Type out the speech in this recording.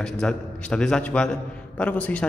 está desativada para você estar